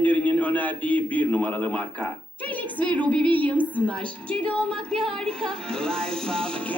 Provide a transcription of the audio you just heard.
Önerdiği bir numaralı marka. Felix ve Robbie Williams sunar. Kedi olmak bir harika.